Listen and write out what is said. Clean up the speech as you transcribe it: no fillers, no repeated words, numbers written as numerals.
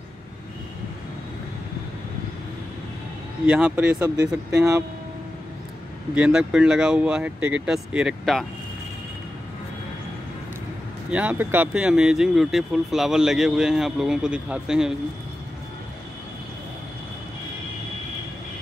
यहाँ पर ये सब देख सकते हैं आप, गेंदा का पेड़ लगा हुआ है, टेगेटस इरेक्टा। यहाँ पे काफ़ी amazing beautiful flower लगे हुए हैं, आप लोगों को दिखाते हैं।